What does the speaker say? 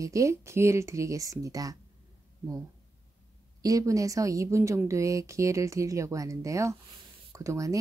기회를 드리겠습니다. 1분에서 2분 정도의 기회를 드리려고 하는데요. 그동안에.